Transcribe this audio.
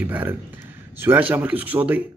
Jibaaran. Su-aashaa marka isku soo day.